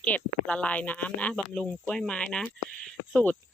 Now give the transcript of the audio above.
เก็บละลายน้ำนะบำรุงกล้วยไม้นะ สูตร